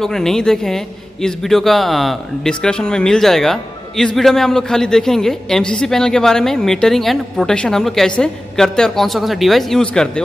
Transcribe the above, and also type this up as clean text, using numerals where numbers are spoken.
लोगों ने नहीं देखे हैं, इस वीडियो का डिस्क्रिप्शन में मिल जाएगा। इस वीडियो में हम लोग खाली देखेंगे एमसीसी पैनल के बारे में, metering and protection हम लोग कैसे करते हैं और कौन सा कौन सा डिवाइस यूज़ करते हैं।